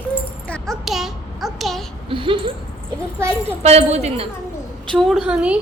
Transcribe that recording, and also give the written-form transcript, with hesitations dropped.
Okay. పద, బూ తిందాం. చూడు హనీ.